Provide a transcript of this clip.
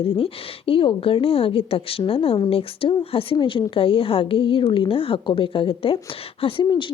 ಇದ್ದೀನಿ. ಈ ಒಗ್ಗರಣೆ ಆಗಿದ ತಕ್ಷಣ ನಾವು ನೆಕ್ಸ್ಟು ಹಸಿಮೆಣಸಿನ್ಕಾಯಿ ಹಾಗೆ ಈರುಳ್ಳಿನ ಹಾಕ್ಕೋಬೇಕಾಗತ್ತೆ. ಹಸಿಮೆಣಸಿನ.